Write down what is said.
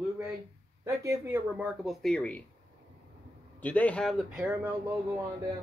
Blu-ray, that gave me a remarkable theory. Do they have the Paramount logo on them?